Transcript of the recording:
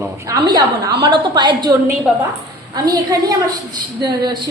আমি যাবো না, আমারও তো পায়ের জোর নেই বাবা। আমি এখানেই আমার।